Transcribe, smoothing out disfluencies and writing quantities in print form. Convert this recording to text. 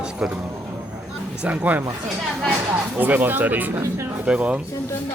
맛있거든요. 3块吗? 500원짜리. 500원.